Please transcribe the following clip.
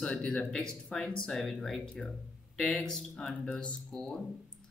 So it is a text file, so I will write here text underscore.